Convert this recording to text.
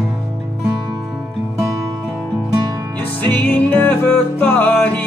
You see, he never thought.